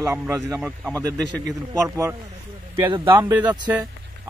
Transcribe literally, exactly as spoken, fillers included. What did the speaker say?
আমরা যদি আমাদের দেশে কিছুদিন পর পর পেঁয়াজের দাম বেড়ে যাচ্ছে।